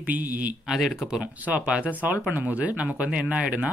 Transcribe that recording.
அதை எடுக்க போகிறோம். ஸோ அப்போ அதை சால்வ் பண்ணும்போது நமக்கு வந்து என்ன ஆகிடுனா